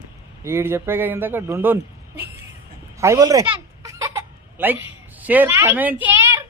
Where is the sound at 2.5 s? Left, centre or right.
Centre.